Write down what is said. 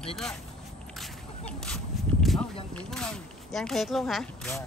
Thiệt á. Vàng thiệt á. Vàng thiệt luôn hả? Dạ.